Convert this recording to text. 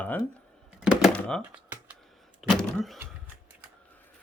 하나, 둘.